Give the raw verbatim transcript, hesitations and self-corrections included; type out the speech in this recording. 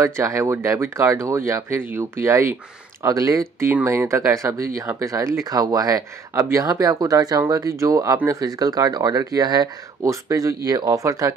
चाहे वो debit card हो या फिर U P I, अगले तीन महीने तक, ऐसा भी यहाँ पे शायद लिखा हुआ है। अब यहाँ पे आपको बताना चाहूँगा कि जो आपने physical card order किया है उस पे जो ये ऑफ़र था।